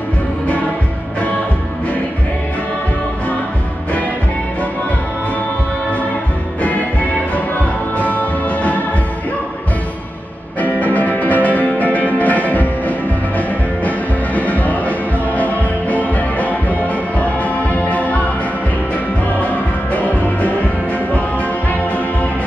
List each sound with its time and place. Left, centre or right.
8.0 s music: left
10.6 s music: left
19.4 s music: left